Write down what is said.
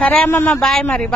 సరే అమ్మమ్మ, బాయ్ మరి.